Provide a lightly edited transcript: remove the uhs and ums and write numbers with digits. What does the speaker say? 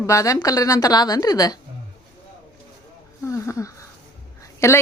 ಬಾದಾಮಿ colour ಏನಂತಾರ ಅದನ್ರಿ ಇದು? ಹಾಂ ಹಾಂ ಎಲ್ಲ.